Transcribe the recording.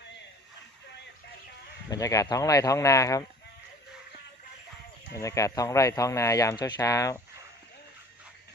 บรรยากาศท้องไร่ท้องนาครับ บรรยากาศท้องไร่ท้องนายามเช้าๆ